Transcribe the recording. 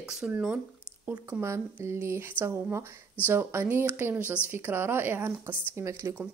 عكسوا اللون والكمام اللي حتى هما جاو انيقين وجات فكرة رائعة. نقصت كما قلت لكم.